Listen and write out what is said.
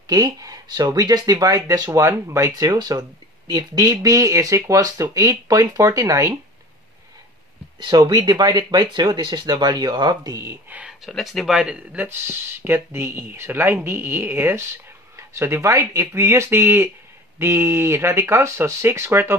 Okay, so we just divide this one by 2. So if DB is equals to 8.49, so we divide it by 2, this is the value of DE. So let's divide it, let's get DE. So line DE is, so divide, if we use the radicals, so 6 square root of